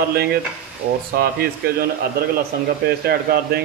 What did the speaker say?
लेंगे और साथ ही इसके जो है अदरक लहसुन का पेस्ट ऐड कर देंगे।